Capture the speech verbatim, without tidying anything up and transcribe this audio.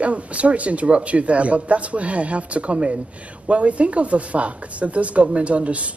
I'm sorry to interrupt you there, Yeah. but that's where I have to come in. When we think of the fact that this government understood